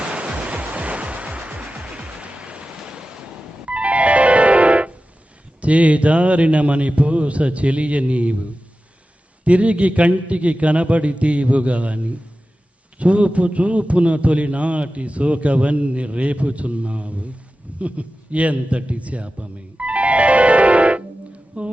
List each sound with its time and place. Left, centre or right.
0.0 s music: right
5.6 s a man's voice: right
17.7 s a sound: right